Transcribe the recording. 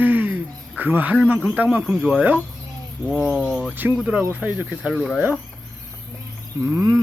그 하늘만큼 땅만큼 좋아요? 와, 친구들하고 사이좋게 잘 놀아요? 네.